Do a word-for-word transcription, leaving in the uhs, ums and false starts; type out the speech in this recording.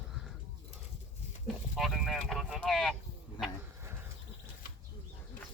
หกหนึ่งหนึ่งศูนย์ศูนย์หก อยู่ไหน